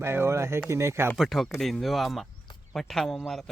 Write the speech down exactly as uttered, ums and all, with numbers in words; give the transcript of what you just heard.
By ઓળા હેકી નાખ્યા ભઠ્ઠો કરીને. જો આમાં ભઠ્ઠામાં મારા.